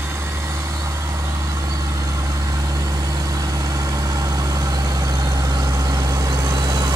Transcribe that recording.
(no speech)